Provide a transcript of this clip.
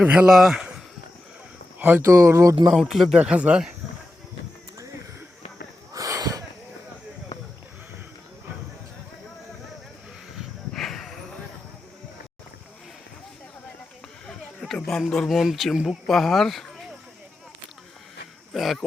ভেলা হয়তো রোদ না উঠলে দেখা যায়। এটা বান্দরবন চিম্বুক পাহাড়, এক।